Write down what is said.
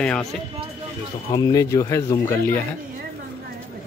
यहाँ से। तो हमने जो है जूम कर लिया है।